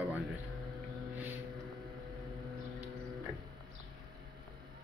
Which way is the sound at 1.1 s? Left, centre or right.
Centre.